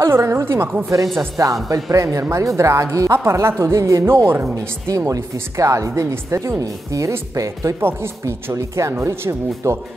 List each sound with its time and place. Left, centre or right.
0.0 s speech: right
1.4 s speech: right
4.8 s speech: right
7.8 s speech: right